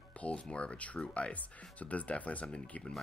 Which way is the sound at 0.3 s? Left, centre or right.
Left.